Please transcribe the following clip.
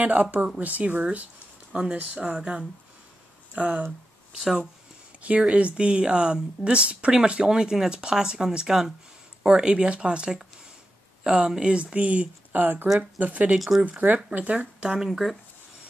Upper receivers on this gun. So here is the, this is pretty much the only thing that's plastic on this gun, or ABS plastic, is the grip, the fitted grooved grip right there, diamond grip.